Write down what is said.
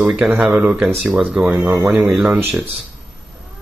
We can have a look and see what's going on when we launch it.